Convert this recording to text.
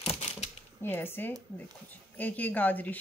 ये ऐसे देखो जी, एक ये गाजरी।